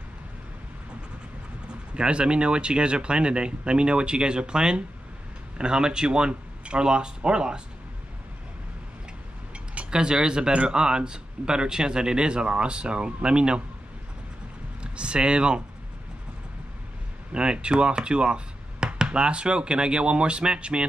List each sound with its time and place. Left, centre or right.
2.0 s speech: right
9.8 s speech: centre
14.8 s speech: right
17.3 s speech: right